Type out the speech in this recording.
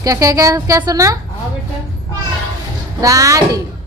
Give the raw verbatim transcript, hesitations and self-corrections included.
क्या क्या क्या क्या सुना? हाँ बेटा। दादी।